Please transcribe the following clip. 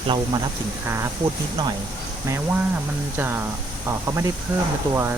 เรามารับสินค้าพูดนิดหน่อย แม้ว่ามันจะเขาไม่ได้เพิ่มในตัว